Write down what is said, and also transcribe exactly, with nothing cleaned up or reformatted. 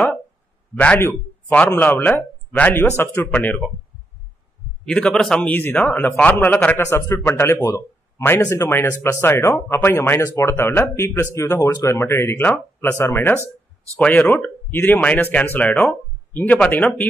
Value ஃபார்முலாவில் வேல்யூவை substitute பண்ணியிருக்கோம். இதுக்கப்புறம் சம் ஈஸி தான். அந்த ஃபார்முலால கரெக்டாக சப்ஸ்டியூட் பண்ணிட்டாலே போதும். Minus into minus plus ஆயிடும். அப்போ இங்க மைனஸ் போட தேவையில்ல. P plus Q the whole square மட்டும் எழுதிக்கலாம். Plus or minus square root, இதுலயும் மைனஸ் கேன்சல் ஆயிடும். இங்க பாத்தீங்கன்னா பி.